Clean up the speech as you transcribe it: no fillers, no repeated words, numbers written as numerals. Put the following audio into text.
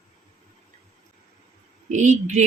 এই।